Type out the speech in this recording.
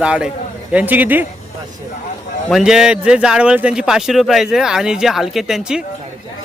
जाड आहे. यांची किती? म्हणजे जे जाडवाले त्यांची 500 रुपये प्राईज आहे आणि जे हलके त्यांची?